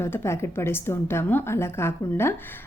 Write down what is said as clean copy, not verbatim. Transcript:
తర్వాత ప్యాకెట్ పడేస్తూ ఉంటాము. అలా కాకుండా